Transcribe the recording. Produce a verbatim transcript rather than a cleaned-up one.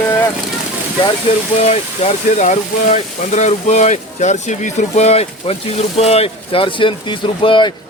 चारशे रुपये, चारशे दहा रुपये, पंधरा रुपये, चारशे वीस रुपये, पंचवीस रुपये, चारशे तीस रुपये.